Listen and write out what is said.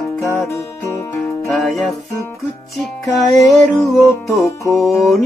かるとたやすく誓える男に。